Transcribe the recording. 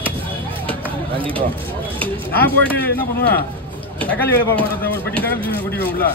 கண்டிப்பா. நான் போயிட்டு என்ன பண்ணுவேன், தக்காளி வேலை பார்க்க ஒரு பெட்டி தக்காளி கொட்டிக்குவேன் உள்ள.